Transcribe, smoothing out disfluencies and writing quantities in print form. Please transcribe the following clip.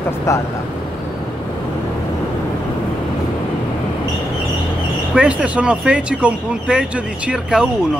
Stalla. Queste sono feci con punteggio di circa 1.